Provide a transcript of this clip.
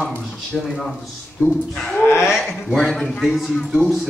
Chilling on the stoops. Wearing them Daisy Dukes.